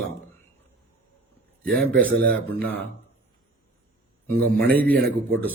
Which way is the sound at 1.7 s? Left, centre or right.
Centre.